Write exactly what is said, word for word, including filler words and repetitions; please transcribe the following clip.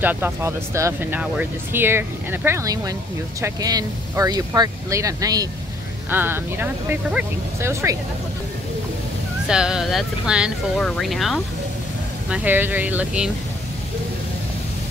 Dropped off all the stuff and now we're just here. And apparently when you check in or you park late at night, um, you don't have to pay for parking. So it was free. So that's the plan for right now. My hair is already looking.